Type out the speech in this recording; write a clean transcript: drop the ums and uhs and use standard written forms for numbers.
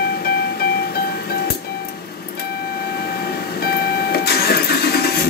(no speech)